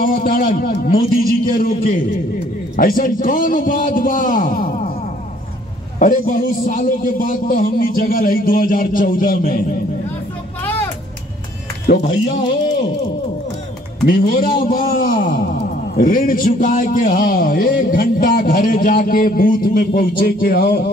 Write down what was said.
आवताड़न मोदी जी के रोके, ऐसा कौन बात बा? अरे बहुत सालों के बाद तो हमनी जगल है 2014 में। तो भैया हो निहोरा बा, ऋण चुकाए के हा, एक घंटा घरे जाके बूथ में पहुंचे के हो।